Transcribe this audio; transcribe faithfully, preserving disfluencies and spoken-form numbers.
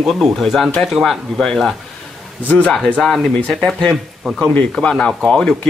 Có đủ thời gian test cho các bạn, vì vậy là dư giả thời gian thì mình sẽ test thêm, còn không thì các bạn nào có điều kiện.